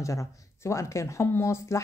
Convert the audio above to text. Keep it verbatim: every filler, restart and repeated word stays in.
سواء كان حمص، لحم.